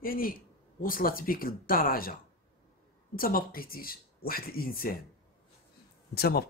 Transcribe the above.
يعني وصلت بك للدرجة انت ما بقيتيش واحد الإنسان، انت ما.